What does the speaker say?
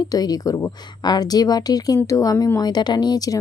তৈরি করব। আর যে বাটির কিন্তু আমি ময়দাটা নিয়েছিলাম।